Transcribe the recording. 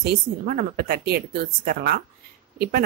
Size வேணுமோ நம்ம இப்போ தட்டி எடுத்து வச்சுக்கிறலாம். இப்போ.